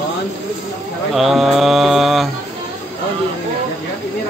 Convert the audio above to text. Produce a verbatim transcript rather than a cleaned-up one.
Uh,